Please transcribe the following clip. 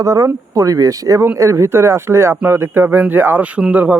অসাধারণ পরিবেশ এবং এর ভিতরে আসলে আপনারা দেখতে পাবেন যে আরও সুন্দরভাবে।